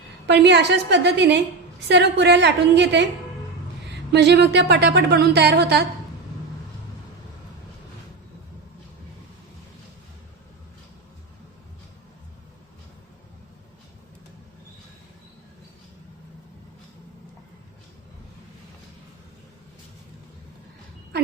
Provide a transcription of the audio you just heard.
पण मी अशाच पद्धतीने सर्व पुऱ्या लाटून घेते, म्हणजे मग त्या पटापट बनवून तयार होतात.